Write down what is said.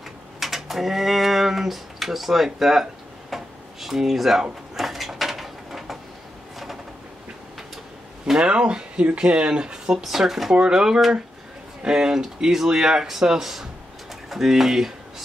And just like that, she's out. Now you can flip the circuit board over and easily access the